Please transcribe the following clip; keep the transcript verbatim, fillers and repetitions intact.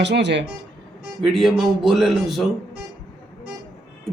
શું છે? વિડીયોમાં હું બોલેલો છું.